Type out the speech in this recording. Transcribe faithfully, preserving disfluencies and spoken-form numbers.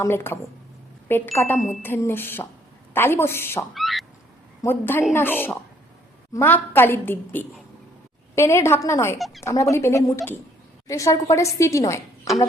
Omelette খাবো। পেট কাটা মধ্যাহ্নেস্ব, তালিবস্য, মধ্যাহ্নাস্য, মা কালীর দিব্যি। পেনের ঢাকনা নয়, আমরা বলি পেনের মুটকি। প্রেশার কুকারের সিটি নয়, আমরা।